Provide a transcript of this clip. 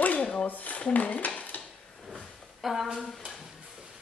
Folie rausfummeln.